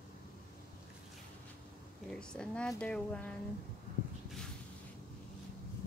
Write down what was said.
Here's another one.